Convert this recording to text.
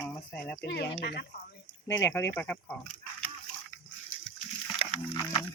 มาใส่แล้วไปเลี้ยงอยู่นะ นี่แหละเขาเรียกปลาครับของ